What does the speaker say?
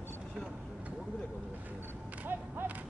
ボールぐらいかも。はい。